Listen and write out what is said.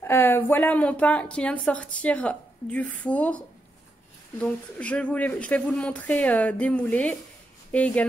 Voilà mon pain qui vient de sortir du four. Donc je vais vous le montrer démoulé et également.